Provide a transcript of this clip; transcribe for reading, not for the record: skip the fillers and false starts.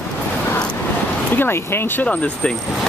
You can like hang shit on this thing.